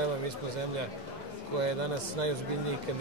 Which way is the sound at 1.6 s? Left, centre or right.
Right.